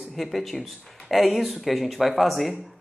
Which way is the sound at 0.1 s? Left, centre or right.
Centre.